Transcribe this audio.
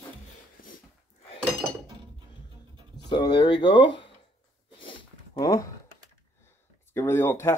So there we go. Well, let's give her the old test.